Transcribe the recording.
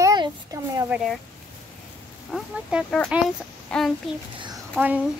Ants coming over there. I don't like that. There are ants on people on.